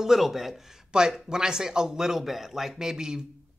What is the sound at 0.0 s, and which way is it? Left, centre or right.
Speech, centre.